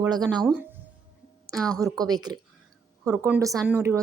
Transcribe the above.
ಒಳಗೆ ನಾವು ಹುರ್ಕೋಬೇಕ್ರಿ. ಹುರ್ಕೊಂಡು ಸಣ್ಣ ಉರಿ.